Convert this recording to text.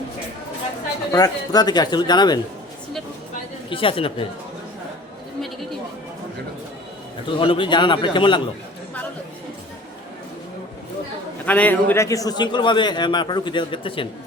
আপনারা কোথা থেকে আসছেন জানাবেন? কিসে আছেন আপনি? মেডিকেল টিমে। একটু অনুভূতি জানান, আপনার কেমন লাগলো? এখানে রুগীরা কি সুশৃঙ্খলভাবে আপনারা রুগী দেখতেছেন?